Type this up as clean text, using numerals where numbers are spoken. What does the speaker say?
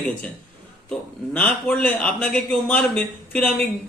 গেছেন। তো না করলে আপনাকে কেউ মারবে, ফির আমি।